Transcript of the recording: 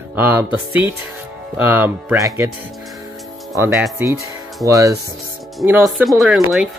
The seat bracket on that seat was, you know, similar in length.